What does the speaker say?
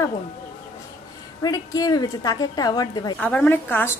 বোন, মানে এটা কে ভেবেছে তাকে একটা অ্যাওয়ার্ড দে ভাই। আবার মানে কাস্ট।